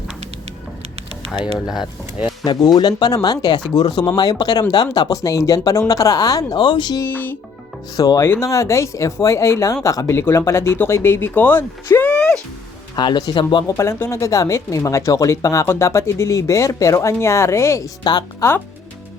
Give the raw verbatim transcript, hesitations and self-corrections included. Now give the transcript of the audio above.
Ayaw lahat. Ayan. Nag-uulan pa naman kaya siguro sumama yung pakiramdam tapos na-Indian pa nung nakaraan. Oh she! So ayun na nga guys, F Y I lang, kakabili ko lang pala dito kay Babycon. Sheesh! Halos isang buwan ko pa lang itong nagagamit, may mga chocolate pa nga akong dapat i-deliver pero anyari, stock up!